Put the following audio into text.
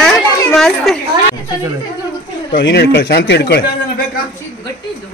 ಮಸ್ತ್. ನೀನು ಹಿಡ್ಕೊಳ್ಳಿ, ಶಾಂತಿ ಹಿಡ್ಕೊಳ್ಳಿ.